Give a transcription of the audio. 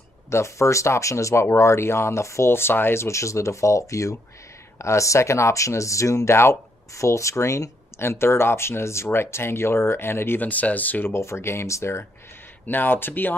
The first option is what we're already on, the full size, which is the default view. Second option is zoomed out, full screen. And third option is rectangular, and it even says suitable for games there. Now, to be